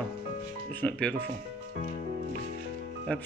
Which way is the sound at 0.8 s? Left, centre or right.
Centre.